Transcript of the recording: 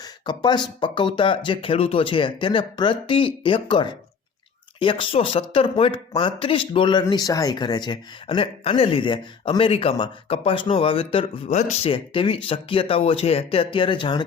કપાસ પકવતા જે ખેડૂતો છે તેને પ્રતિ એકર 117.35 ડોલરની સહાય કરે છે અને આને લીધે અમેરિકામાં કપાસનો વાવેતર વધશે તેવી શક્યતાઓ છે તે અત્યારે જાણ.